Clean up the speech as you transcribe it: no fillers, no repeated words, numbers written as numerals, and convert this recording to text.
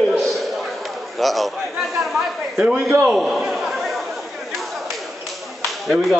Uh-oh. Here we go. Here we go.